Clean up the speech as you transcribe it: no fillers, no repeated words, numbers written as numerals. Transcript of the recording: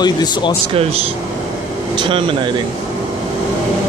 This Oshkosh terminating.